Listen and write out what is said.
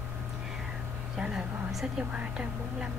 Trả lời câu hỏi sách giáo khoa trang 45.